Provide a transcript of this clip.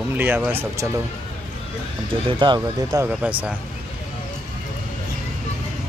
घूम लिया बस, अब चलो, अब जो देता होगा देता होगा पैसा।